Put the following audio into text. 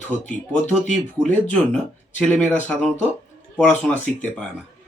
পদ্ধতি ভুলের জন্য ছেলেমেয়েরা সাধারণত পড়াশোনা শিখতে পারে না।